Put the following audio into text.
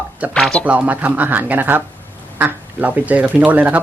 จะพาพวกเรามาทำอาหารกันนะครับ อ่ะ เราไปเจอกับพี่โน้ตเลยนะครับ